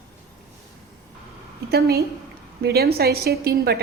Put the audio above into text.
इथं मी मीडियम साईजचे 3 बटाटे.